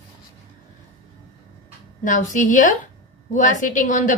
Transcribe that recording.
Now see here, who are sitting on the